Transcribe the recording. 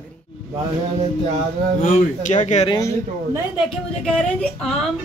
क्या कह रहे हैं ये? नहीं, देखे, मुझे कह रहे हैं जी आम।